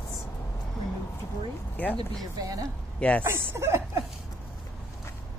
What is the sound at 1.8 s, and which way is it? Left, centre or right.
Speech, centre.